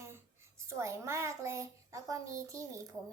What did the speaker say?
สวยมากเลย แล้วก็มีที่หวีผม